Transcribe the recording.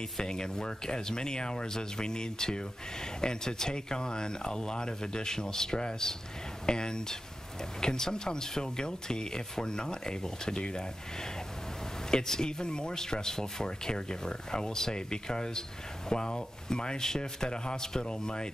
Anything and work as many hours as we need to, and to take on a lot of additional stress, and can sometimes feel guilty if we're not able to do that. It's even more stressful for a caregiver, I will say, because while my shift at a hospital might